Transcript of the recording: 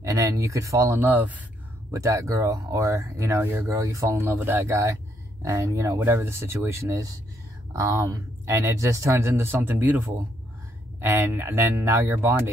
And then you could fall in love with that girl, or, you know, your girl, you fall in love with that guy, and, you know, whatever the situation is. And it just turns into something beautiful. And then now you're bonded.